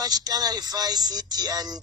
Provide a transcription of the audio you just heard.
Bachita nullify city and.